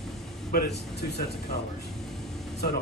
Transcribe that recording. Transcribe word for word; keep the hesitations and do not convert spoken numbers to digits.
But it's two sets of colors. So the